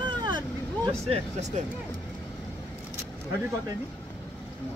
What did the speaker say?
Just there, just there. Have you got any?